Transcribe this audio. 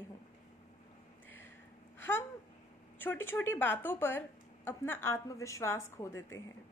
हूँ। हम छोटी छोटी बातों पर अपना आत्मविश्वास खो देते हैं।